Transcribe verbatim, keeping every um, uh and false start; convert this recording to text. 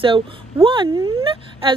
So one as